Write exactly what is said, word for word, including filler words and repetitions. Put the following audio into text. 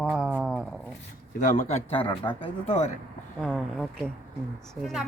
ഇത് നമുക്ക് അച്ചാറുണ്ടാക്കാം, ഇത് തോരൻ. ആ, ഓക്കെ, ശരി.